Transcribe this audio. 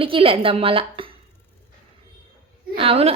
குளிக்கல இந்த அம்மாலாம். அவனும்.